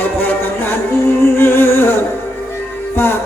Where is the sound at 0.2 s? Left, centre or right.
Left.